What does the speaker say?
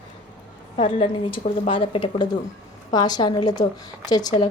పరులను నిందించకూడదు, బాధ పెట్టకూడదు. పాషాణులతో చర్చలకు.